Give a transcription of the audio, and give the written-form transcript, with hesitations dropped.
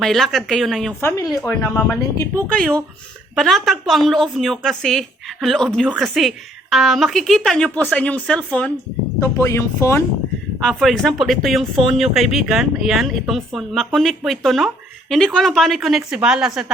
May lakad kayo ng iyong family or namamalengke po kayo, panatag po ang loob nyo kasi makikita nyo po sa inyong cellphone, ito po yung phone. For example, ito yung phone nyo, kaibigan. Ayan, itong phone. Makonect po ito, no? Hindi ko alam paano i-connect si Bala sa.